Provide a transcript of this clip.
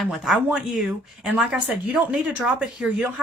With. I want you, and like I said, you don't need to drop it here. You don't have